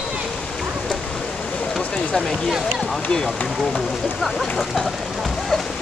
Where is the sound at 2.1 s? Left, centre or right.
Centre.